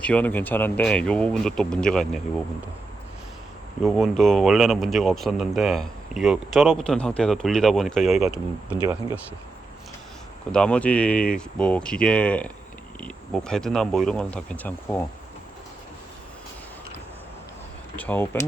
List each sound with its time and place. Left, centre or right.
0.0 s speech: centre
3.8 s speech: centre
10.5 s speech: centre
17.9 s speech: centre